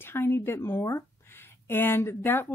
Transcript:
tiny bit more, and that will